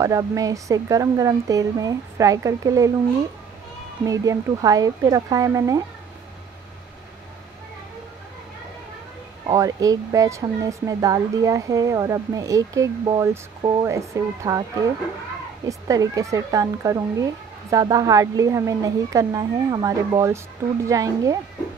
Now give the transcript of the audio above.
और अब मैं इसे गरम गरम तेल में फ्राई करके ले लूँगी। Medium to high पे रखा है मैंने। और एक बैच हमने इसमें डाल दिया है। और अब मैं एक एक बॉल्स को ऐसे उठा के इस तरीके से टर्न करूँगी। ज़्यादा हार्डली हमें नहीं करना है, हमारे बॉल्स टूट जाएंगे।